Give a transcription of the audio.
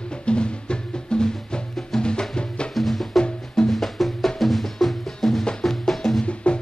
(no speech)